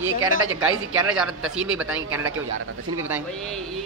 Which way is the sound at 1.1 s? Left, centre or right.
Centre.